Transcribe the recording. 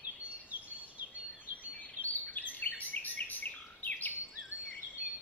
(no speech)